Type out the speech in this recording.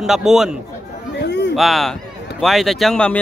14បាទវាយតែចឹងបាទមាន។